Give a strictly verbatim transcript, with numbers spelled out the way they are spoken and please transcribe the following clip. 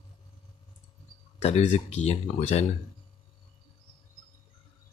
Tak ada rezeki kan, nak buat macam mana.